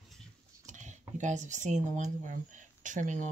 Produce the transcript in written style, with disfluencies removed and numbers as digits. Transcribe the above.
You guys have seen the ones where I'm trimming off.